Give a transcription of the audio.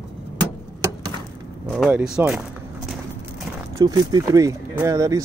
All right, it's on. 253. Yeah, that is.